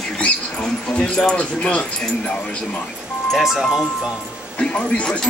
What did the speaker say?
Introduces home phone $10 a month. $10 a month. That's a home phone. The Arby's restaurant.